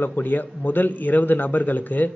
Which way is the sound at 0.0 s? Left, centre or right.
Left.